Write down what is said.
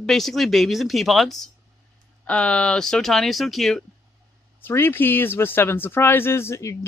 Basically babies in Peapods. So tiny, so cute. 3 peas with 7 surprises. You can